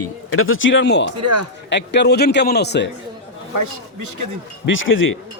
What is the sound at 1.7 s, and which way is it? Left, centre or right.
A man's voice, left.